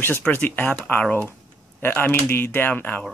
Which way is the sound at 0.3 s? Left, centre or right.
Left.